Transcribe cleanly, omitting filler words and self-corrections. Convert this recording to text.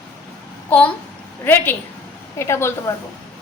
কম রেটে, এটা বলতে পারবো।